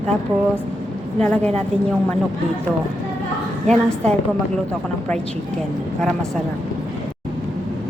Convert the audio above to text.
Tapos, ilalagay natin yung manok dito. Yan ang style ko magluto ako ng fried chicken para masarap.